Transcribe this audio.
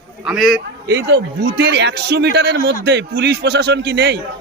আমি এই তো বুথের 100 মিটারের মধ্যেই পুলিশ প্রশাসন কি নেই?